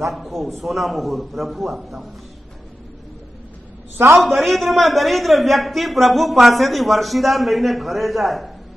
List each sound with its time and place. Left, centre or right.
0.0 s a man's voice: centre
4.2 s a man's voice: centre